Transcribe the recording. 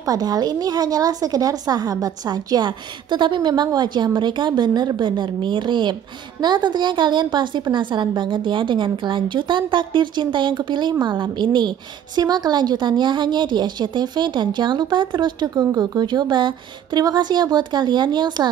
Padahal ini hanyalah sekedar sahabat saja, tetapi memang wajah mereka benar-benar mirip. Nah, tentunya kalian pasti penasaran banget ya dengan kelanjutan Takdir Cinta Yang Kupilih malam ini. Simak kelanjutannya hanya di SCTV dan jangan lupa terus dukung Gogo Coba. Terima kasih ya buat kalian yang selalu